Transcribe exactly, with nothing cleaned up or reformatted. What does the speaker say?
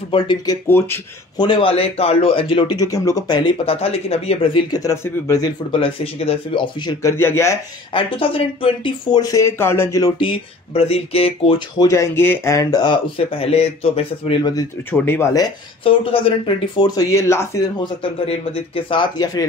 Football team के coach होने वाले कार्लो एंजेलोटी, जो कि हम लोग को पहले ही पता था, लेकिन अभी ये ब्राजील की तरफ से भी, Brazil football association की तरफ से भी ऑफिशियल कर दिया गया है। एंड दो हज़ार चौबीस से कार्लो एंजेलोटी ब्राजील के कोच हो जाएंगे। एंड uh, उससे पहले तो वैसे तो रियल मैड्रिड छोड़ने ही वाले हैं। सो दो हज़ार चौबीस, सो ये लास्ट सीजन हो सकता है उनका रियल मैड्रिड के साथ या फिर।